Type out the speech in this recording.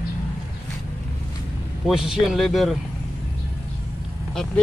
Position lever. At